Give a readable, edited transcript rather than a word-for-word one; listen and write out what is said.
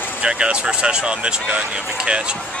Jack got his first touchdown. Mitchell got a big catch.